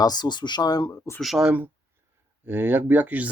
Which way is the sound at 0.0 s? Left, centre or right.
Left.